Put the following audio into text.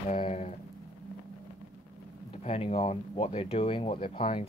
Depending on what they're doing, what they're playing.